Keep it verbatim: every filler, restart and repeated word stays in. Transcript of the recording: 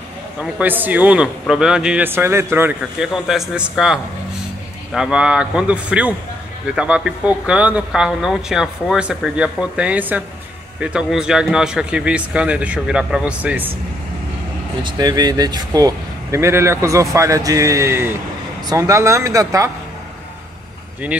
Estamos com esse Uno, problema de injeção eletrônica. O que acontece nesse carro? Tava quando frio, ele tava pipocando, o carro não tinha força, perdia potência. Feito alguns diagnósticos aqui via scanner, deixa eu virar para vocês. A gente teve, identificou. Primeiro ele acusou falha de sonda lambda, tá? De início.